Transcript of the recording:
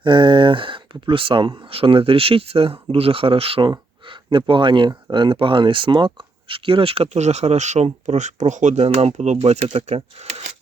По плюсам, що не тріщить, це дуже хорошо. Непоганий смак. Шкірочка теж хорошо проходить, нам подобається таке.